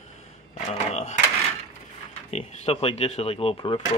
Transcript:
See, stuff like this is like little peripheral.